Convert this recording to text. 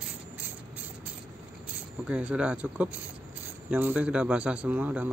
Oke, sudah cukup. Yang penting sudah basah semua, udah.